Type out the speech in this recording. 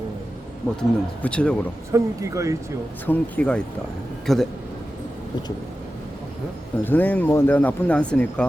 뭐 등등 구체적으로. 선기가 있지요. 성기가 있다. 교대 이쪽으로. 선생님 뭐 내가 나쁜 데 안 쓰니까.